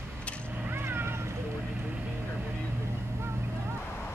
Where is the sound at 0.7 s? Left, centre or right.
Right.